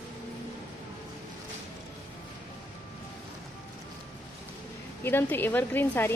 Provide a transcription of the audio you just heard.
ಇದಂತೂ ಎವರ್ಗ್ರೀನ್ ಸ್ಯಾರಿ.